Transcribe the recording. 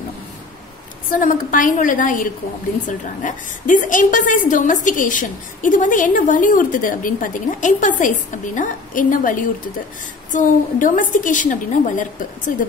So நமக்கு பயனுள்ளதாக இருக்கும் அப்படின்னு சொல்கிறாங்க. This emphasize domestication. இது வந்து என்ன வலியுறுத்துது அப்படின்னு பார்த்தீங்கன்னா, எம்பசைஸ் அப்படின்னா என்ன வலியுறுத்துது. ஸோ டொமஸ்டிகேஷன் அப்படின்னா வளர்ப்பு. ஸோ இது